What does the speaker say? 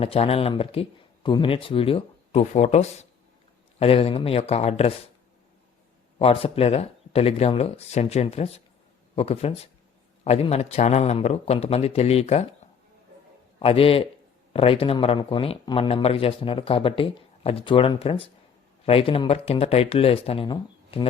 Channel నెంబర్కి 2 minutes video, 2 photos, అదేవిధంగా మీ యొక్క అడ్రస్ వాట్సాప్ లేదా టెలిగ్రామ్లో సెండ్ చేయండి friends. Okay friends, అది మన ఛానల్ నెంబరు. కొంతమంది తెలియక అదే రైతు నెంబర్ అనుకొని మన నెంబర్కి చేస్తున్నారు కాబట్టి అది చూడండి ఫ్రెండ్స్. రైతు నెంబర్ కింద టైటిల్లో ఇస్తాను నేను కింద.